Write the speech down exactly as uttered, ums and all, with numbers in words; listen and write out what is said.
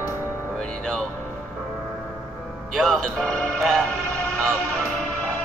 Already know. Yo, yeah, up.